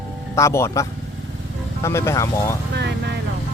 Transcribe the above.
ตาบอดปะถ้าไม่ไปหาหมอ ไม่ไม่หรอก